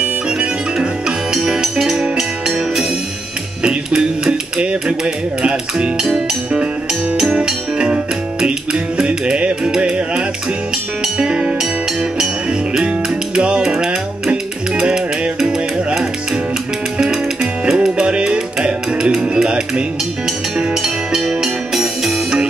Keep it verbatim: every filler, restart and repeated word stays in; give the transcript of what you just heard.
These blues is everywhere I see. These blues is everywhere I see. Blues all around me, they're everywhere I see. Nobody's had the blues like me.